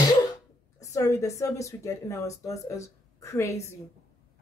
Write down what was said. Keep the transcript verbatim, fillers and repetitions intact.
Sorry, the service we get in our stores is crazy.